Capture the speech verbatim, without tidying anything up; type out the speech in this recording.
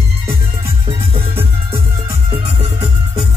(no speech)